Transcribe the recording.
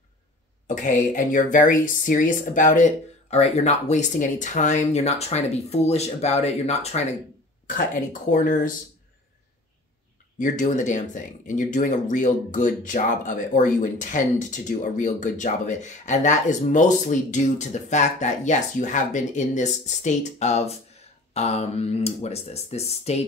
Okay, and you're very serious about it. All right, you're not wasting any time. You're not trying to be foolish about it. You're not trying to cut any corners. You're doing the damn thing, and you're doing a real good job of it, or you intend to do a real good job of it. And that is mostly due to the fact that, yes, you have been in this state of, what is this? This state